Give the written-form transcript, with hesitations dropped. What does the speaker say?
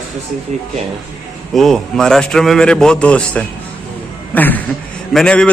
ओ महाराष्ट्र में मेरे बहुत दोस्त हैं। मैंने अभी।